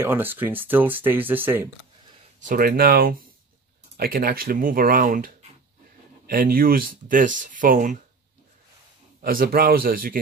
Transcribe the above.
On the screen still stays the same. So right now I can actually move around and use this phone as a browser. As you can